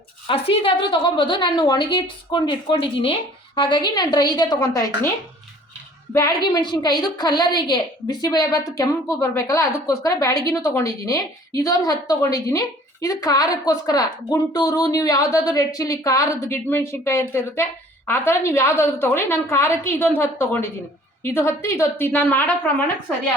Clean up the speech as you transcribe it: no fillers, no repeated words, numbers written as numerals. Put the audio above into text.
ಹಸಿದಾದರೂ ತೊಗೊಬೋದು, ನಾನು ಒಣಗಿಟ್ಸ್ಕೊಂಡು ಇಟ್ಕೊಂಡಿದ್ದೀನಿ, ಹಾಗಾಗಿ ನಾನು ಡ್ರೈದೇ ತೊಗೊತಾ ಇದ್ದೀನಿ. ಬ್ಯಾಡಗಿ ಮೆಣಸಿನ್ಕಾಯಿ, ಇದು ಕಲರಿಗೆ ಬಿಸಿಬೇಳೆಭಾತು ಕೆಂಪು ಬರಬೇಕಲ್ಲ, ಅದಕ್ಕೋಸ್ಕರ ಬ್ಯಾಡಗಿನೂ ತೊಗೊಂಡಿದ್ದೀನಿ. ಇದೊಂದು 10 ತೊಗೊಂಡಿದ್ದೀನಿ. ಇದು ಖಾರಕ್ಕೋಸ್ಕರ ಗುಂಟೂರು, ನೀವು ಯಾವುದಾದ್ರೂ ರೆಡ್ ಚಿಲ್ಲಿ ಖಾರದ ಗಿಡ್ಡ ಮೆಣಸಿನ್ಕಾಯಿ ಅಂತ ಇರುತ್ತೆ, ಆ ಥರ ನೀವು ಯಾವುದಾದ್ರೂ ತೊಗೊಳ್ಳಿ. ನಾನು ಖಾರಕ್ಕೆ ಇದೊಂದು 10 ತೊಗೊಂಡಿದ್ದೀನಿ. ಇದು 10, ಇದು 10, ಇದು ನಾನು ಮಾಡೋ ಪ್ರಮಾಣಕ್ಕೆ ಸರಿ.